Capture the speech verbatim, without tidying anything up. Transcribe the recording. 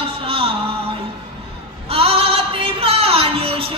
Ai, a Trimaño.